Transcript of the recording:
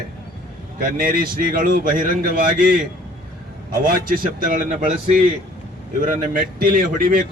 ಕನ್ನೇರಿ ಶ್ರೀಗಳು ಬಹಿರಂಗವಾಗಿ ಅವಾಚ್ಯ ಶಬ್ದಗಳನ್ನು ಬಳಸಿ ಇವರನ್ನು ಮೆಟ್ಟಿಲಿ ಹೊಡಿಬೇಕು.